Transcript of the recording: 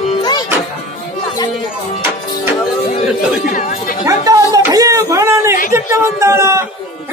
ஏண்டா அந்த பையன் பானான்னு எங்கிட்ட வந்தானா?